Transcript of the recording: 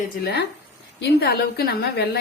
இந்த அளவுக்கு நம்ம வெல்லம்.